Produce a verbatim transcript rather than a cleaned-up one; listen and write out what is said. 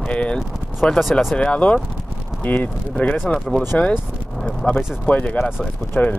Eh, sueltas el acelerador y regresan las revoluciones, a veces puede llegar a escuchar el,